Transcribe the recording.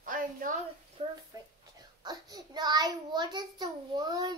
Are not perfect. No, I wanted the one.